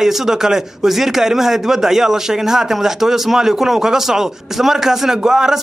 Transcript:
Iyo sidoo kale wasiirka arrimaha dibadda ayaa la sheegay in haatan madaxtooyada Soomaaliya kulan uu kaga socdo, islamarkaasina go'aan.